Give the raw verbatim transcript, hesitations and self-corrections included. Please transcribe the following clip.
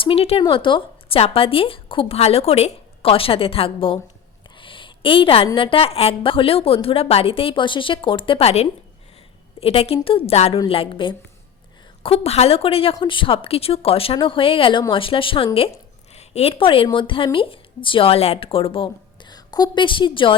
মিনিটের মতো চাপা দিয়ে খুব ভালো করে কষাতে থাকব। এই রান্নাটা একবার হলেও বন্ধুরা বাড়িতে এই প্রসেসে করতে পারেন, এটা কিন্তু দারুণ লাগবে। খুব ভালো করে যখন সব কিছু কষানো হয়ে গেল মশলার সঙ্গে, এরপর এর মধ্যে আমি জল অ্যাড করব। খুব বেশি জল।